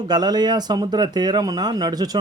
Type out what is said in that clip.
గలిలయ సముద్ర తీరమున నడుచుచు.